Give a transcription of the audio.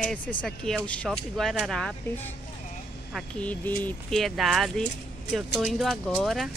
Esse aqui é o Shopping Guararapes, aqui de Piedade. Eu tô indo agora.